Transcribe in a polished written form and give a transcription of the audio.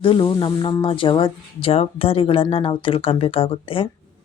ಮೊದಲು ನಮ್ಮ ನಮ್ಮ ಜವಾಬ್ದಾರಿಗಳನ್ನು ನಾವು ತಿಳ್ಕೊಬೇಕಾಗುತ್ತೆ.